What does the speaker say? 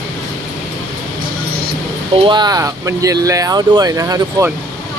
เพราะว่ามันเย็นแล้วด้วยนะฮะทุกคน